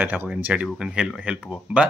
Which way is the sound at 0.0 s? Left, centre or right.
Right.